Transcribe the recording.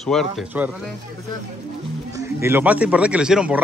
Suerte, suerte. Y lo más importante que le hicieron borrar.